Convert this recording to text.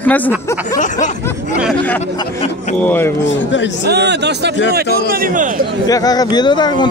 Etmasin. Voy bu. Ha, dastlabki aytavermadingmi? Ya qaqa bu yerda.